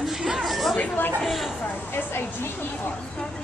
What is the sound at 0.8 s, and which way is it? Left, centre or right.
Speech, left.